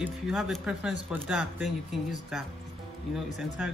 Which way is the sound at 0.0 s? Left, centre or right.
Centre.